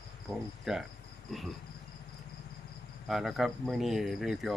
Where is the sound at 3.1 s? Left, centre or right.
Centre.